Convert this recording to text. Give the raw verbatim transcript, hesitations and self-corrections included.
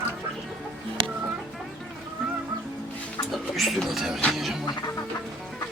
Üstünü temizleyeceğim bunu.